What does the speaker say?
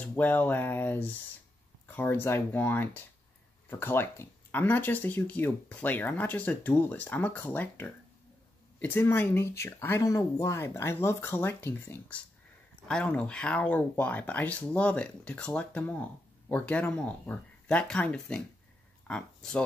As well as cards I want for collecting. I'm not just a Hugio player. I'm not just a duelist. I'm a collector. It's in my nature. I don't know why, but I love collecting things. I don't know how or why, but I just love it to collect them all or get them all or that kind of thing. So